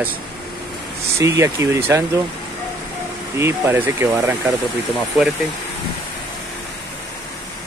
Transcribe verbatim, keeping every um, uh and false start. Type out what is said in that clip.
Sigue aquí brisando y parece que va a arrancar otro poquito más fuerte.